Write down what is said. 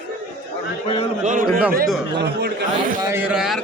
చూద్దాం.